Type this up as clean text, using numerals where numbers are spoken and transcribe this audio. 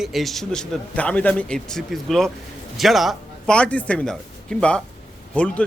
এই সুন্দর সুন্দর দামি দামি এই থ্রি পিসগুলো যারা পার্টি সেমিনার কিংবা হলুদের।